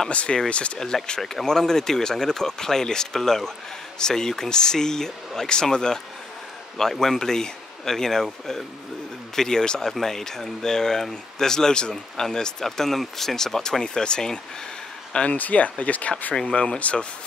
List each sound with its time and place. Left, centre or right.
0.1 s speech: left
1.2 s speech: centre
15.3 s speech: left
16.5 s speech: left